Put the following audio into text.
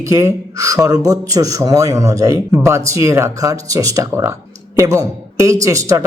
সর্বোচ্চ সময় অনুযায়ী বাঁচিয়ে রাখার চেষ্টা করা এবং এই চেষ্টাটা।